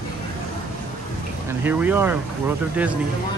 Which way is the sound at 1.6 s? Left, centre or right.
Centre.